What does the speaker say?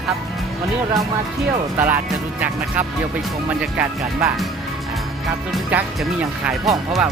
ครับ วันนี้เรามาเที่ยวตลาดจตุจักรนะครับ เดี๋ยวไปชมบรรยากาศกันว่า กาดจตุจักรจะมีอย่างขายพ่องเพราะว่า